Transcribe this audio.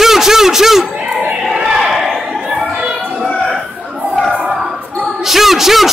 Shoot, shoot, shoot! Shoot, shoot!